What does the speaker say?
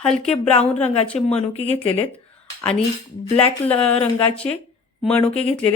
हलके ब्राऊन रंगाचे मनुके घेतलेले आहेत आणि ब्लॅक रंगाचे मनुके घेतलेले.